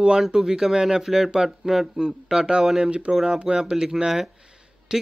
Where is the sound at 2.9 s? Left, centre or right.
Right.